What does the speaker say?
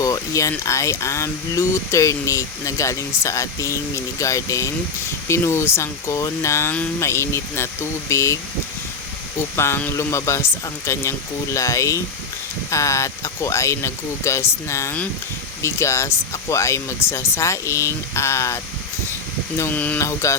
Yan ay ang blue ternate na galing sa ating mini garden. Binuhusan ko ng mainit na tubig upang lumabas ang kanyang kulay. At ako ay naghugas ng bigas. Ako ay magsasaing at nung nahugasan